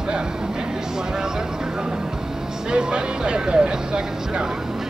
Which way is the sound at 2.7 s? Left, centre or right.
Right.